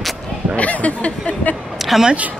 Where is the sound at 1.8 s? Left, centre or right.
Centre.